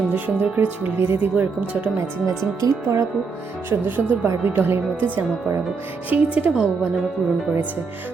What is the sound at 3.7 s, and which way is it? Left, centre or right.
Speech, right.